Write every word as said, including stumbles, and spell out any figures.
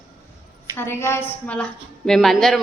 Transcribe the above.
సరే గాయస్, మళ్ళా. మేమందరం.